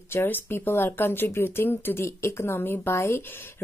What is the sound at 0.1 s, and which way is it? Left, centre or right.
Speech, left.